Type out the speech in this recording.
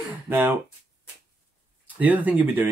Now, the other thing you'll be doing